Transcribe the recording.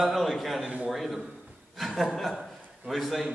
That don't even count anymore either. We've seen.